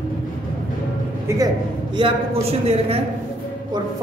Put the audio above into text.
ठीक है, ये आपको क्वेश्चन दे रखा है और।